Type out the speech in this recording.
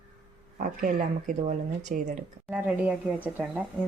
ബാക്കിയെല്ലാം നമുക്ക് ഇതുപോലെ ഒന്ന് ചെയ്തെടുക്കാം. എല്ലാം റെഡിയാക്കി വെച്ചിട്ടുണ്ട്. ഇനി